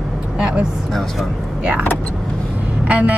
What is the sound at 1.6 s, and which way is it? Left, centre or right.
Speech, right.